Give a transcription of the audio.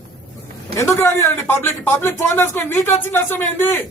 ఎందుకు రానియండి? Public phone చేసుకొని నీకు వచ్చిన నష్టం ఏంది?